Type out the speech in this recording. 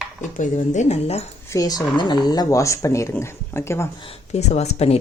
இப்போ இது வந்து நல்லா ஃபேஸை வந்து நல்லா வாஷ் பண்ணிடுங்க. ஓகேவா? ஃபேஸை வாஷ் பண்ணிவிட்டு.